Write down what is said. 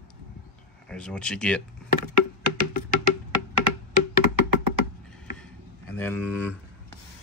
Here's what you get. And then